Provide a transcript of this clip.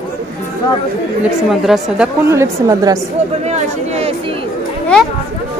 لبس مدرسة، ده كله لبس مدرسة. إيه؟